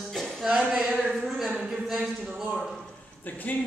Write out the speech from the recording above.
That I may enter through them and give thanks to the Lord. The king